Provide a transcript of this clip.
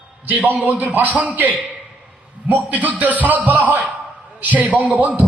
যে বঙ্গবন্ধুর ভাষণকে মুক্তিযুদ্ধের সনদ বলা হয়, সেই বঙ্গবন্ধু।